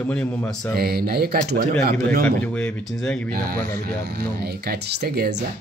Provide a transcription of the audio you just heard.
Mulimu masavu. Naye kati wano abnormal. Biri webiti, nze yange birina kuba nga biri abnormal. Kati kitegeeza.